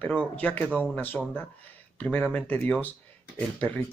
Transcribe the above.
Pero ya quedó una sonda. Primeramente Dios, el perrito.